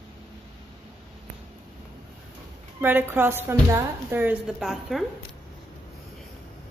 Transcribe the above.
Right across from that, there is the bathroom.